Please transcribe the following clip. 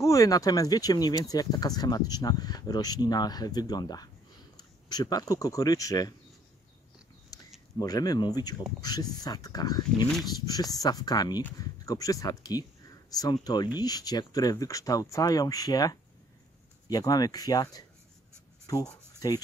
Natomiast wiecie mniej więcej, jak taka schematyczna roślina wygląda. W przypadku kokoryczy możemy mówić o przysadkach. Nie mylić z przyssawkami, tylko przysadki. Są to liście, które wykształcają się, jak mamy kwiat tu w tej